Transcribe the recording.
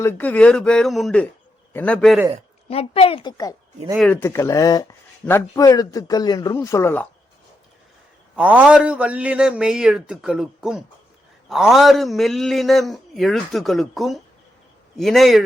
வேறு பெயரும் உண்டு. என்ன பேரு? நட்பெழுத்துக்கள். இணை எழுத்துக்களை நட்பு எழுத்துக்கள் என்றும் சொல்லலாம். 6 வல்லின மெய் எழுத்துக்களுக்கும் 6 மெல்லின எழுத்துக்களுக்கும் இணை.